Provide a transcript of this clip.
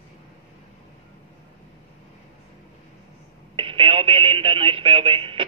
SPOB Linton SPOB.